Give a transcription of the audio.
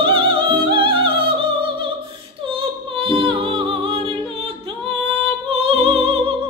Tu parlo d'amore.